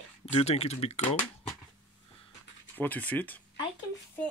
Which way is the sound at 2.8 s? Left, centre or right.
Centre.